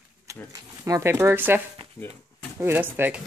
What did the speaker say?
Here. More paperwork stuff? Yeah. Ooh, that's thick.